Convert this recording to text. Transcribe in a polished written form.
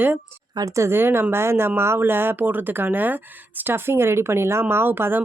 அடுத்தது நம்ம இந்த மாவில் போடுறதுக்கான ஸ்டஃபிங்கை ரெடி பண்ணிடலாம். மாவு பதம்.